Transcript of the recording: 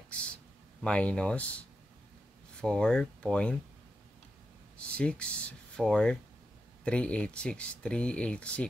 X minus 4.64386 386.